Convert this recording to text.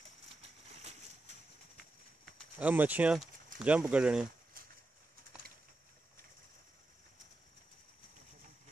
اے مچھیاں جمپ کڈنیاں۔